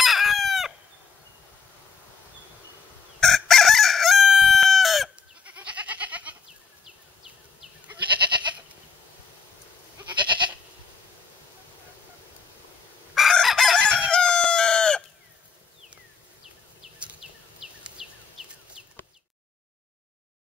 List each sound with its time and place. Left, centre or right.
0.0 s chicken: centre
3.2 s chicken: centre
5.4 s goat: centre
10.1 s goat: right
13.1 s chicken: centre
17.0 s a sound: centre